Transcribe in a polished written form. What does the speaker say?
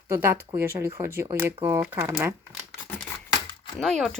Dodatku, jeżeli chodzi o jego karmę. No i oczywiście.